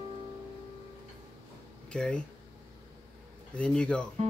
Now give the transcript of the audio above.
Okay? And then you go.